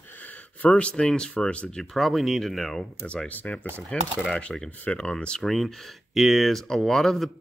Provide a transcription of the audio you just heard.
First things first that you probably need to know, as I snap this in half so it actually can fit on the screen, is a lot of the